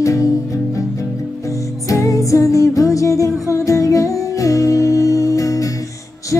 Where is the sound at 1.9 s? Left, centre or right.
Left.